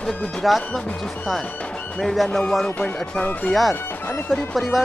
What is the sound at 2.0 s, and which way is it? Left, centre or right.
Speech, centre.